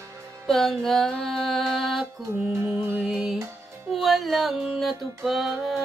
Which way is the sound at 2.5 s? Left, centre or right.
Right.